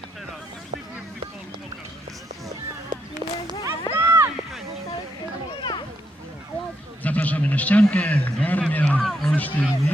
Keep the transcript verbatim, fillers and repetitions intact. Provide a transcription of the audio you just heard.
Zapraszamy na ściankę. Warmia, Olsztyn.